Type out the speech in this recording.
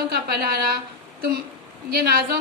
का पलहरा तुम ये नाज़ों।